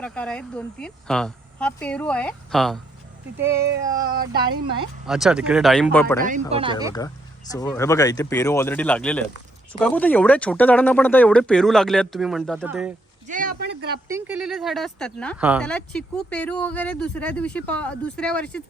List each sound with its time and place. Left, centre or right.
0.0 s speech: centre
4.1 s speech: right
5.0 s speech: centre
6.2 s speech: centre
7.5 s speech: centre
13.2 s a sound: right
14.1 s speech: centre